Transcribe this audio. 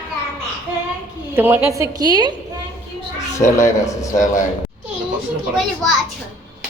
তোমার কাছে কি? স্যালাইন আছে, স্যালাইন। কি বলে বছর।